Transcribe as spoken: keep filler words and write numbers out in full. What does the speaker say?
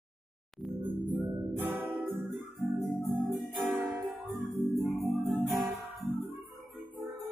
(no speech)